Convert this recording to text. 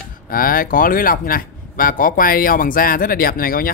Đấy, có lưới lọc như này và có quai đeo bằng da rất là đẹp này các bác nhá.